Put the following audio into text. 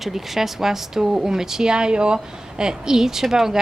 Czyli krzesła, stół, umyć jajo i trzeba ogarnąć.